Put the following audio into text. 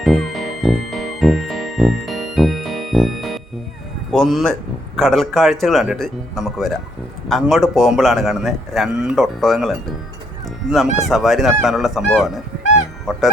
ഒന്ന് കടൽക്കാഴ്ചകൾ കണ്ടിട്ട് നമുക്ക് വരാം. അങ്ങോട്ട് പോകുമ്പോഴാണ് കാണുന്നത് രണ്ട് ഒട്ടകങ്ങളുണ്ട്. ഇത് നമുക്ക് സവാരി നടത്താനുള്ള സംഭവമാണ്. ഒട്ടകത്തിൽ.